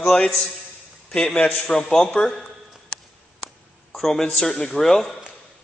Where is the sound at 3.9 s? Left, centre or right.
Centre.